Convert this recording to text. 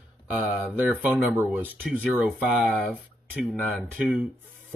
Their phone number was 205-292-44.